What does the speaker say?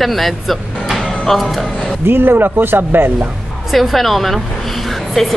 E mezzo. 8. Dille una cosa bella. Sei un fenomeno. Sei.